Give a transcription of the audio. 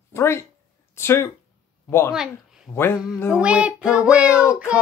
3, 2, 1. 1. When the whippoorwill.